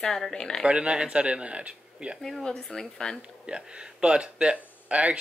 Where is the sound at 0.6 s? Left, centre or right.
Right.